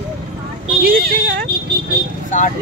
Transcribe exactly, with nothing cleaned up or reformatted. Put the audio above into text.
ये कितने का है? साठ।